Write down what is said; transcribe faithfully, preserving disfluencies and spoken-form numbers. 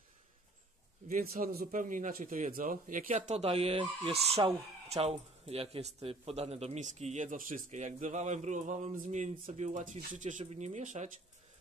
Więc one zupełnie inaczej to jedzą. Jak ja to daję, jest szał, ciał, jak jest podane do miski, jedzą wszystkie. Jak dawałem, próbowałem zmienić sobie, ułatwić życie, żeby nie mieszać.